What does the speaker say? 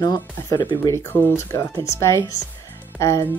I thought it'd be really cool to go up in space.